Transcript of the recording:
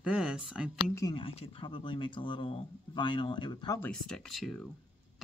This, I'm thinking I could probably make a little vinyl. It would probably stick to.